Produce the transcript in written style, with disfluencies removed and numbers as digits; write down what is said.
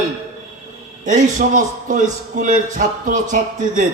এই সমস্ত স্কুলের ছাত্রছাত্রীদের।